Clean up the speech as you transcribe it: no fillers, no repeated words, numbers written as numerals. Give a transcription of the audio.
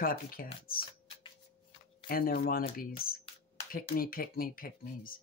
Copycats and their wannabes. Pick me, pick me, pick me's.